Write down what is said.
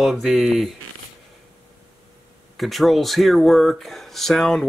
All of the controls here work, sound